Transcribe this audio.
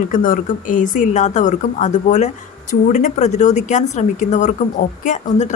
നിൽക്കുന്നവർക്കും AC ഇല്ലാത്തവർക്കും അതുപോലെ ചൂടിനെ പ്രതിരോധിക്കാൻ ശ്രമിക്കുന്നവർക്കും ഒക്കെ ഒന്ന്.